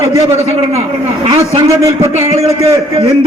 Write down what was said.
അധ്യാപക സംഘടന. ആ സംഘടനയിൽപ്പെട്ട ആളുകൾക്ക് എന്ത്